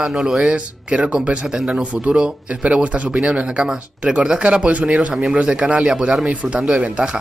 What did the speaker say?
¿No lo es? ¿Qué recompensa tendrá en un futuro? Espero vuestras opiniones, Nakamas. Recordad que ahora podéis uniros a miembros del canal y apoyarme disfrutando de ventajas.